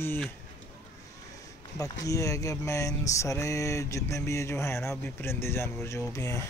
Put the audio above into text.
बाकी ये है कि अब मैं इन सारे जितने भी ये जो है ना अभी परिंदे जानवर जो भी हैं।